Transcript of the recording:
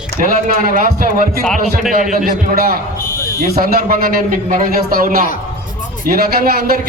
తెలంగాణ రాష్ట్ర working president గారు అని చెప్పి కూడా ఈ సందర్భంగా నేను మీకు మనవి చేస్తా ఉన్నా. ఈ రకంగా అందరికీ.